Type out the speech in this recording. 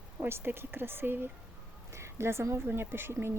Ось такі красиві. Для замовлення пишіть мені.